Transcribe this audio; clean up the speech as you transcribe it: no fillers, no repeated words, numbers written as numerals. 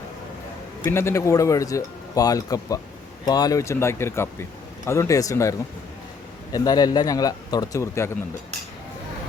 പിന്നെ അതിന്റെ കൂടെ മേടിച്ച് പാൽക്കപ്പ, പാലൊഴിച്ചുണ്ടാക്കിയൊരു കപ്പയും, അതും ടേസ്റ്റ് ഉണ്ടായിരുന്നു. എന്തായാലും എല്ലാം ഞങ്ങൾ തുടച്ച് വൃത്തിയാക്കുന്നുണ്ട്.